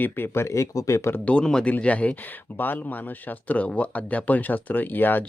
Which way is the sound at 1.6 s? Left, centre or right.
Left.